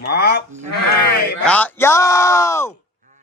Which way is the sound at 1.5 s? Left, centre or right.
Centre.